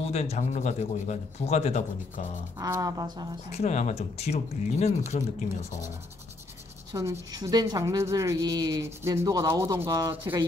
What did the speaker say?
주된 장르가 되고 얘가 이제 부가 되다 보니까 아, 맞아, 맞아. 쿠키런이 아마 좀 뒤로 밀리는 그런 느낌이어서. 저는 주된 장르들이 넨도가 나오던가 제가.